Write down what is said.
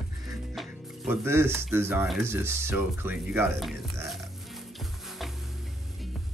But this design is just so clean. You gotta admit that.